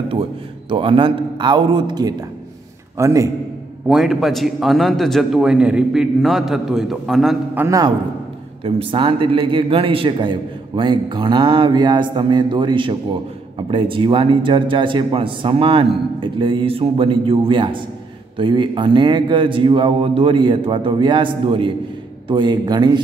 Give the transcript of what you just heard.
થતું હોય તો અનંત આવૃત કહેતા, અને પોઈન્ટ પછી અનંત જતું હોય ને રિપીટ ન થતું હોય તો અનંત અનાવૃત. તો એમ શાંત એટલે કે ગણી શકાય. હવે ઘણા વ્યાસ તમે દોરી શકો. આપણે જીવાની ચર્ચા છે, પણ સમાન એટલે એ શું બની ગયું? વ્યાસ. તો એવી અનેક જીવાઓ દોરીએ અથવા તો વ્યાસ દોરીએ તો એ ગણી.